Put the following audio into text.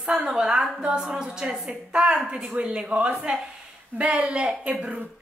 Stanno volando, sono successe tante di quelle cose belle e brutte.